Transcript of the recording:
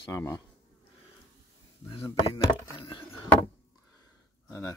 Summer. There hasn't been that. I don't know.